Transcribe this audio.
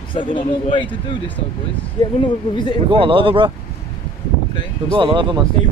The wrong way to do this though, boys. Yeah, well, no, we're visiting. We go all over, bro. Okay. We go all over, man.